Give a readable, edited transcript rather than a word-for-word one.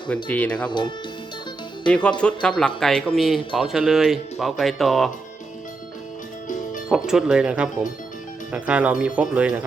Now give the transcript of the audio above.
เงินตีนะครับผม มีครบชุดครับหลักไก่ก็มีเป๋าเฉลยเป๋าไก่ต่อ ครบชุดเลยนะครับผม ราคาเรามีครบเลยนะครับ